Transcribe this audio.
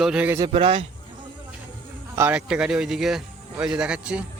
Load হয়ে গেছে প্রায়। আর একটা গাড়ি ওইদিকে, ওই যে দেখাচ্ছি।